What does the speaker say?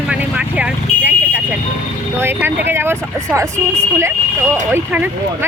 মানে মাঠে আর ব্যাংকের কাছে আর কি। তো এখান থেকে যাবো সরসুর স্কুলে। তো ওইখানে মানে।